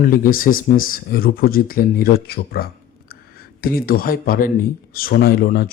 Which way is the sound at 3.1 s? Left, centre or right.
Left.